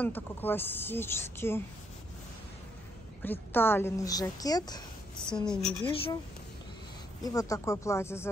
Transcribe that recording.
Он такой классический приталенный жакет. Цены не вижу. И вот такое платье за